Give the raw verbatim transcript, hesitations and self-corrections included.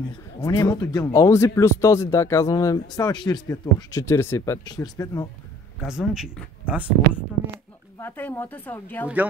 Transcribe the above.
Он е имот отделно. Онзи плюс този, да, казваме. Става четиридесет и пет общо. четиридесет и пет. четиридесет и пет, но казвам, че аз лозото ми е... Двата имота са отделно. Отделно.